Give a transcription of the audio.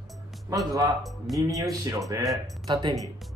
まずは耳後ろで縦に。